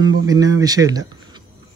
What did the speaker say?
പിന്നെ വിഷയമില്ല.